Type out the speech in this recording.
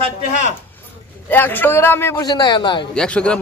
100 গ্রামে বসে নাই নাই। 100 গ্রাম।